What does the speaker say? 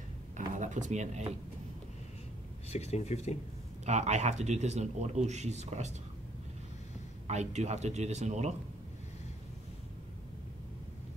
That puts me at 8. 1650. I have to do this in order. Oh, Jesus Christ. I do have to do this in order.